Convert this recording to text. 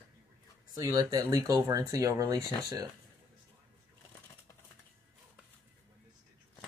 So you let that leak over into your relationship.